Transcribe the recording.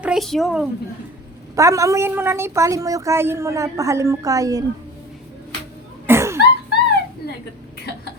Presyo. Pamamuyin mo na ni, pahalin mo yung kayin mo na, pahalin mo kayin. Lagot ka.